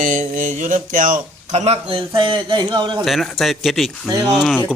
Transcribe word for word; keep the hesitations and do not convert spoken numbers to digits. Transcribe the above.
นี่อยู่น้ำแจวขันมักนี่ใส่ได้ที่เรานะครับ ใส่นะใส่เกล็ดอีก ใส่เรา อืม.